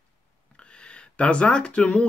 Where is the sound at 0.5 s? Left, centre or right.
Left.